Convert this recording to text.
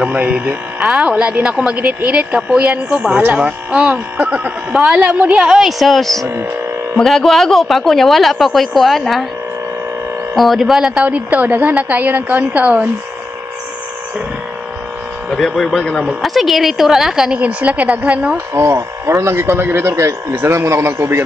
Mo na i-edit. Ah, wala din ako mag-edit-edit, kapuyan ko, bahala. Diretso na. Oh. Bahala mo diha, oy, sos. Magago-ago pa ko niya, wala pa ko'y kuan ah. Oh, di ba lang tao dito, daghan na kayo ng kaon-kaon. Labi po yung ka na mag Asa giiritura na kani sila kay daghan no. Oh, maro nang gikon nag-editor kay ilisan muna ko ng tubig.